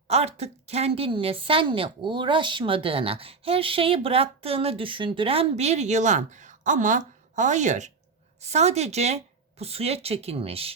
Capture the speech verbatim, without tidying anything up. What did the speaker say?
Artık kendinle senle uğraşmadığını, her şeyi bıraktığını düşündüren bir yılan. Ama hayır, sadece pusuya çekilmiş.